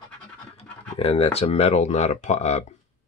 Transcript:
And that's a metal, not a